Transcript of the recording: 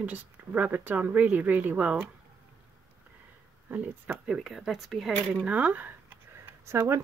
Just rub it down really, really well. And it's, oh, there we go, that's behaving now. So I want